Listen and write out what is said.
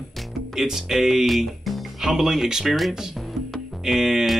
It's a humbling experience, and